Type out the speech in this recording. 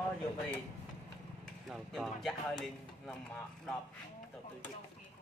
យកប្រេង ដល់ ខ្ញុំចាក់ហើយលេងឡំមក10ទៅទៅ។